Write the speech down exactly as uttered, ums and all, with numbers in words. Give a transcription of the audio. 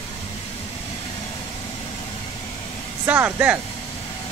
Zárd el!